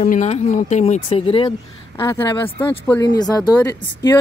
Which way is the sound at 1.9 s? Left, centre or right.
Centre.